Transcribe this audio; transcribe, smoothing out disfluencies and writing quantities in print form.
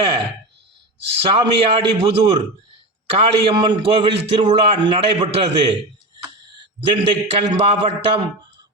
சாமியாடிபுதூர் காளியம்மன் கோவில் திருவிழா நடைபெற்றது. திண்டுக்கல் மாவட்டம்.